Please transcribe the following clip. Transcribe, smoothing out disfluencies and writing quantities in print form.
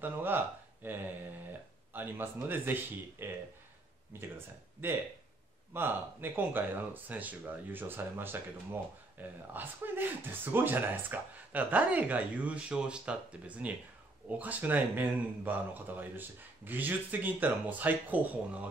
たのが、ありますので、ぜひ、見てください。で、まあね、今回選手が優勝されましたけども、あそこに出るってすごいじゃないですか。だから誰が優勝したって別におかしくないメンバーの方がいるし、技術的に言ったらもう最高峰なわ